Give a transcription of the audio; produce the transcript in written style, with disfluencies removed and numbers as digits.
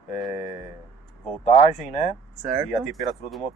Voltagem, né? Certo. E a temperatura do motor.